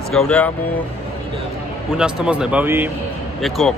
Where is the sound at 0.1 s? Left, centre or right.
Centre.